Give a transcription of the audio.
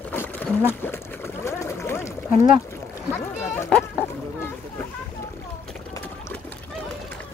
Hala. Hala.